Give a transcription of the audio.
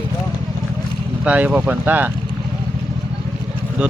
Doon tayo papunta. Doon.